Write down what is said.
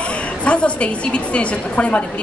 さあ、そして石光選手、これまで振り